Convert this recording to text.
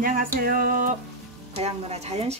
안녕하세요. 가양누나.